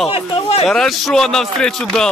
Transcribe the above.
Хорошо, навстречу дал.